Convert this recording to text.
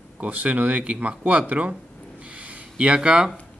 Coseno de x más 4. Y acá